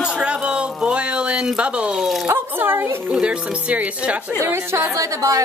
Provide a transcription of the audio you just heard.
Trouble, boil and bubble. Oh, sorry. Oh, there's some serious chocolate. There is chocolate at the bottom.